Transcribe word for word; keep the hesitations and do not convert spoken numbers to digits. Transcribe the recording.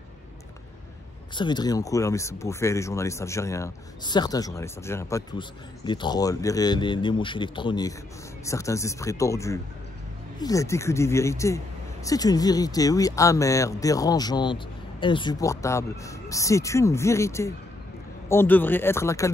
Vous savez, Driancourt, راهم يسبوا فيه les journalistes algériens, certains journalistes algériens, pas tous, les trolls, les, les, les mouches électroniques, certains esprits tordus. Il a dit que des vérités. C'est une vérité, oui, amère, dérangeante, insupportable. C'est une vérité. On devrait être la qualité.